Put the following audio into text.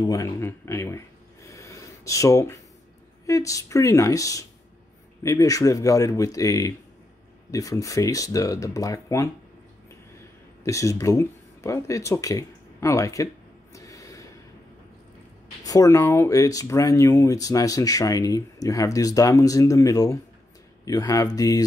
And anyway, so it's pretty nice. Maybe I should have got it with a different face, the black one. This is blue, but it's okay. I like it. For now, it's brand new. It's nice and shiny. You have these diamonds in the middle. You have these